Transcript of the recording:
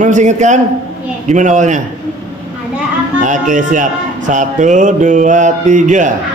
Masih ingat kan? Gimana awalnya? Ada apa? Oke, siap. 1, 2, 3.